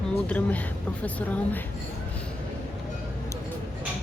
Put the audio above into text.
Мудрими професорами.